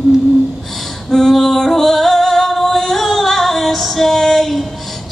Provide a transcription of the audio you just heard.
Lord, what will I say?